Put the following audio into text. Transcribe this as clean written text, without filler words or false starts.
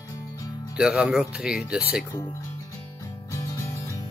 Te rameurtri de ses coups.